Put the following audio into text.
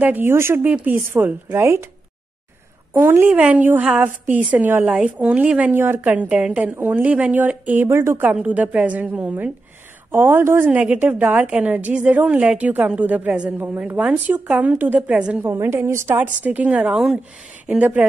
That you should be peaceful, right? Only when you have peace in your life, only when you are content, and only when you are able to come to the present moment, all those negative dark energies, they don't let you come to the present moment. Once you come to the present moment and you start sticking around in the